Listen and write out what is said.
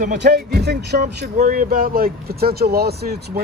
So much. Hey, do you think Trump should worry about like potential lawsuits when